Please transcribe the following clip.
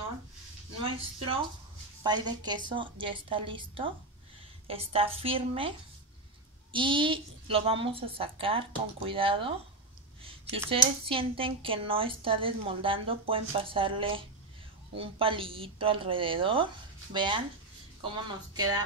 Nuestro pay de queso ya está listo, está firme y lo vamos a sacar con cuidado. Si ustedes sienten que no está desmoldando, pueden pasarle un palillito alrededor. Vean cómo nos queda.